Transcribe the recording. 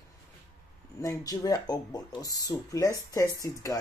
Nigeria Ogbono soup. Let's test it, guys.